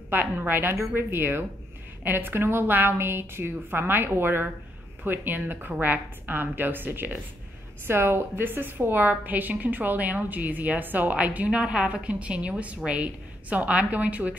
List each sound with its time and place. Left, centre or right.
0.1 s a woman's voice: right